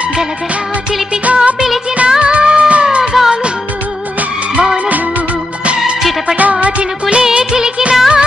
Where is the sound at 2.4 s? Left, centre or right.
Right.